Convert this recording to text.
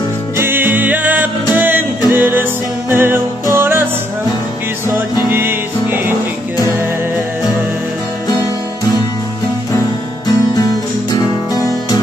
De atender esse meu coração que só diz que te quer.